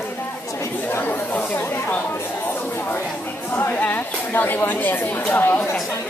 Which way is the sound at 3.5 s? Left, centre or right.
Left.